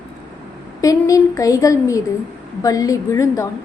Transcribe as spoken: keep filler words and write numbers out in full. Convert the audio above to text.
பெண்ணின் கைகள்மீது பல்லி விழுந்தான்.